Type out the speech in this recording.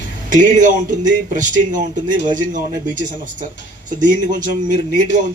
క్లీన్గా ఉంటుంది, ప్రెస్టీన్గా ఉంటుంది, వర్జిన్గా ఉన్నాయి బీచెస్ అని వస్తారు. సో దీన్ని కొంచెం మీరు నీట్గా.